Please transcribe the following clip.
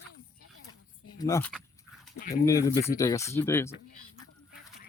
না, এমনি যদি সিটে গেছে, সিটে গেছে।